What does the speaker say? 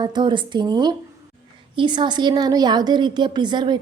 ತೋರಿಸ್ತೀನಿ. ಈ ಸಾಸ್ಗೆ ನಾನು ಯಾವುದೇ ರೀತಿಯ ಪ್ರಿಸರ್ವೇಟಿವ್.